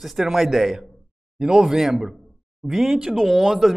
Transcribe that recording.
Vocês terem uma ideia. De novembro. 20 de 11 de